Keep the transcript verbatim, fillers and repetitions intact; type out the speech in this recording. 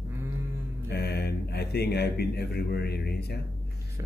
Mm, And I think I've been everywhere in Indonesia.